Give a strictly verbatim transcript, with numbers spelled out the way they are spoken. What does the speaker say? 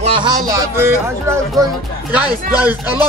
Wahala dey. Guys, there is a lot.